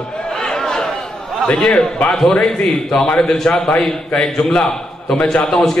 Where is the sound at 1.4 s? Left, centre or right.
Left.